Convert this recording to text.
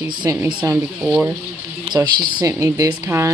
She sent me some before, so she sent me this kind.